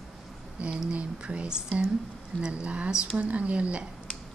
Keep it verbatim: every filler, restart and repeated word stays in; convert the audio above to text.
Then and press them, and the last one on your left.